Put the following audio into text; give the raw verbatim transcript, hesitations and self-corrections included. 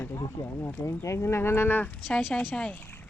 เขียวๆเนี่ยเจ๊งเจ๊งนั่นนั่นนั่น ใช่ใช่ใช่